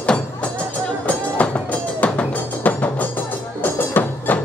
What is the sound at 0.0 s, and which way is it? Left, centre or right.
Music, centre.